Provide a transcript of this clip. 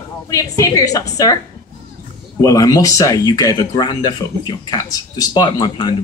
What do you have to say for yourself, sir? Well, I must say you gave a grand effort with your cats, despite my planned.